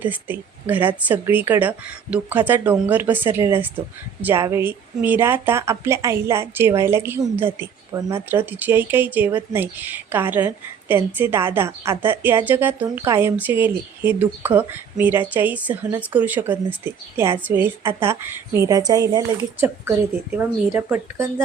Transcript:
असते. घरात सगळीकडं दुःखाचा डोंगर पसरलेला असतो. ज्यावेळी मीरा आता आपल्या आईला जेवायला घेऊन जाते, पण मात्र तिची आई काही जेवत नाही, कारण त्यांचे दादा आता या जगातून कायमचे गेले. हे दुःख मीराची आई सहनच करू शकत नसते. त्याच वेळेस आता मीराच्या आईला लगेच चक्कर येते, तेव्हा मीरा पटकन.